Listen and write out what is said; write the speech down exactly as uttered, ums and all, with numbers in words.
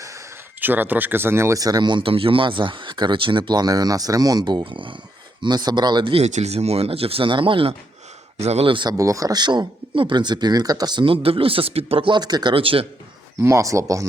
Вчора трошки зайнялися ремонтом ЮМАЗа. Коротше, неплановий у нас ремонт був. Ми собрали двигатель зимою, наче все нормально. Завели, все було хорошо. Ну, в принципі, він катався. Ну, дивлюся, з-під прокладки, коротше, масло погнало.